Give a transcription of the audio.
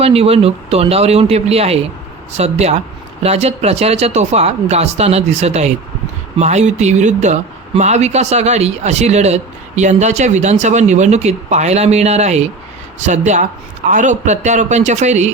निवडणूक तोंडावर येऊन ठेपली आहे. सध्या राज्यात प्रचाराच्या तोफा गाजताना दिसत आहेत. महायुती विरुद्ध महाविकास आघाडी अशी लढत यंदाच्या विधानसभा निवडणुकीत पाहायला मिळणार आहे. सध्या आरोप प्रत्यारोपांच्या फैरी.